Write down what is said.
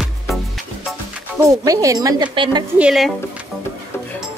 ปลูกไม่เห็นมันจะเป็นสักทีเลย